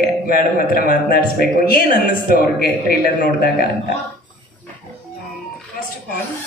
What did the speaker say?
Madam ಹತ್ರ ಮಾತನಾಡಿಸ್ಬೇಕು. ಏನ್ ಅನ್ನಿಸ್ತು ಅವ್ರಿಗೆ ಟ್ರೈಲರ್ ನೋಡಿದಾಗ ಅಂತ? First of all.